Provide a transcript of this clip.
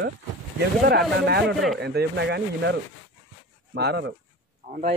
గెలుపుతారు అట్లా నేల ఉంటారు, ఎంత చెప్పినా కానీ వినరు, మారరు. అవునరా.